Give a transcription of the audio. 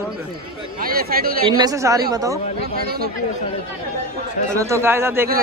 इनमें से सारी बताओ। चलो तो गाइस आप देख।